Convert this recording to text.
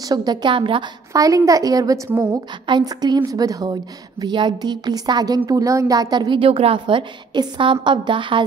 Shook the camera, filling the air with smoke and screams with heard. We are deeply saddened to learn that our videographer Issam Abda has